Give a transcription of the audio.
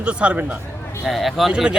তো ছাড়বেন না। হ্যাঁ, এখন। এই জন্য।